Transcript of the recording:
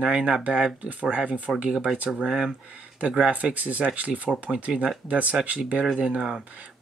Not bad for having 4 gigabytes of RAM. The graphics is actually 4.3. That's actually better than